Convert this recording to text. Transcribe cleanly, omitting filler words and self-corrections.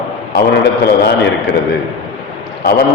அவனிடத்துல தான் இருக்கிறது. அவன்.